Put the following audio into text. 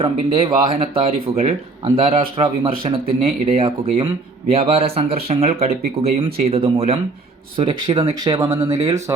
ട്രംപിന്റെ വാഹന താരിഫുകൾ അന്താരാഷ്ട്ര വിമർശനത്തിന് ഇടയാക്കുകയും വ്യാപാര സംഘർഷങ്ങൾ കടുപ്പിക്കുകയും ചെയ്തതുമൂലം സുരക്ഷിത നിക്ഷേപമെന്ന നിലയിൽ.